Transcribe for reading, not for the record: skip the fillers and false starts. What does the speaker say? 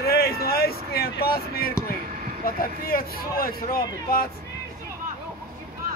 Reiz nu aizskrien pats mirklī. Pat ar 5 soļus, Robi, pats.